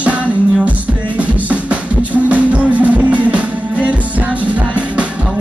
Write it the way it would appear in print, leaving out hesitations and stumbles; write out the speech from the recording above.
Shine in your space, between the noise you hear and the sound you like.